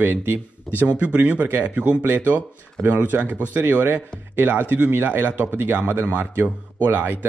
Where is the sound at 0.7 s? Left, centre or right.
Right.